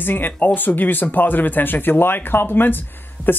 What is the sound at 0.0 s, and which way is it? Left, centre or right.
Speech, left.